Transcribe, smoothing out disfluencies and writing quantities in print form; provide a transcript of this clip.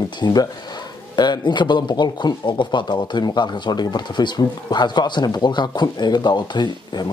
Tihiinba in ka badan 100,000 oo qof baa daawatay muuqaalkan soo dhigay barta Facebook. Waxaad ka codsanay 100,000 ee iga daawatay.